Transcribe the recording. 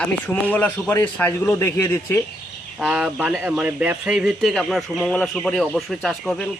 আমি সুমঙ্গলা সুপারির সাইজগুলো দেখিয়ে দিচ্ছি। মানে ব্যবসায়ী ভিত্তিক আপনার সুমঙ্গলা সুপারি অবশ্যই চাষ করবেন।